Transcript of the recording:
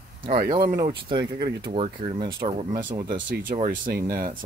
All right, y'all let me know what you think. I gotta get to work here in a minute, start messing with that seat. I've already seen that. So.